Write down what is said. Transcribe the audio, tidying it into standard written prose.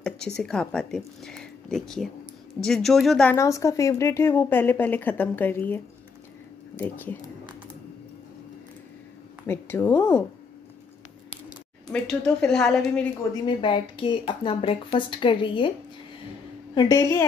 अच्छे से खा पाते। देखिए जो जो दाना उसका फेवरेट है वो पहले पहले ख़त्म कर रही है। देखिए मिट्ठू, मिट्ठू तो फ़िलहाल अभी मेरी गोदी में बैठ के अपना ब्रेकफास्ट कर रही है। डेली।